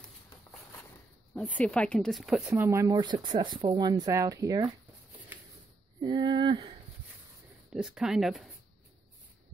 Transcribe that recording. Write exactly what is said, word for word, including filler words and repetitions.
Let's see if I can just put some of my more successful ones out here. Yeah, just kind of.